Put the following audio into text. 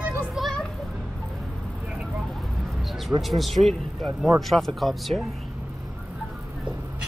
This is Richmond Street. Got more traffic cops here.